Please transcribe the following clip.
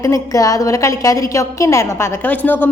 നിൽക്കുക, അതുപോലെ കളിക്കാതിരിക്കുക ഒക്കെ ഉണ്ടായിരുന്നു. അപ്പോൾ അതൊക്കെ വെച്ച് നോക്കുമ്പോൾ.